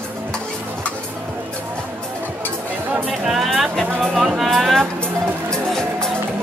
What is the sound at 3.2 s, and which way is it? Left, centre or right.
Speech, centre.